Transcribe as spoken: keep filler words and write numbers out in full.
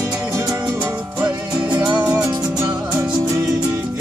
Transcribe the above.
Who playeth must begin.